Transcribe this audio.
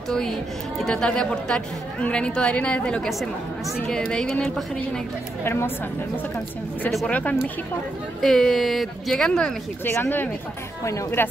Y tratar de aportar un granito de arena desde lo que hacemos. Así que de ahí viene el Pajarillo Negro. Hermosa, hermosa canción. ¿Se te ocurrió acá en México? Llegando de México. Llegando de México. Bueno, gracias.